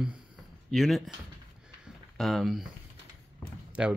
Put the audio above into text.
unit. That would